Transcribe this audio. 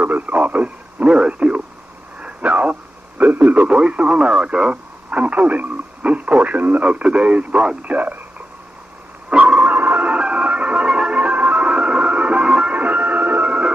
Service office nearest you. Now, this is the Voice of America concluding this portion of today's broadcast.